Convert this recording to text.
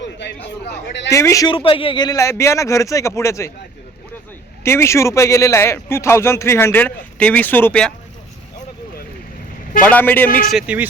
2300 रुपये गेलेला आहे. बियाणं घरचं आहे का पुण्याचं आहे? 2300 रुपये गेलेला आहे. 2300, 2300 रुपया. बडा मीडियम मिक्स आहे, 23.